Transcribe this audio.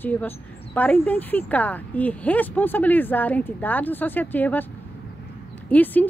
Para identificar e responsabilizar entidades associativas e sindicatos.